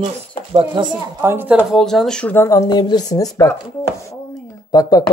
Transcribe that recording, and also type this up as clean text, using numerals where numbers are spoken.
Bak nasıl, hangi taraf olacağını şuradan anlayabilirsiniz. Bak. Bu olmuyor. Bak bak.